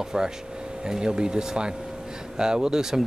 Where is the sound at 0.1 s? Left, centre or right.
Centre.